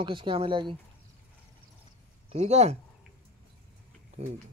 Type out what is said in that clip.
किसके यहाँ मिलेगी? ठीक है, ठीक।